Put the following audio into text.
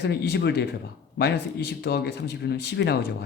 20을 대입해봐. 마이너스 20 더하기 32는 10이 나오죠.